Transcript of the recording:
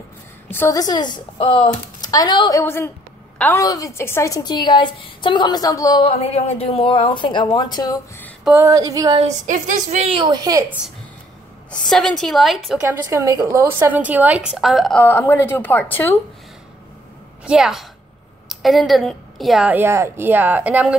So this is, I know it wasn't, I don't know if it's exciting to you guys. Tell me in the comments down below. Maybe I'm going to do more. I don't think I want to. But if this video hits 70 likes, okay, I'm just going to make it low, 70 likes. I'm going to do part 2. Yeah. And then, yeah. And I'm going